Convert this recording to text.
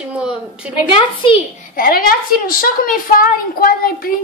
Ragazzi, non so come fare, inquadra il.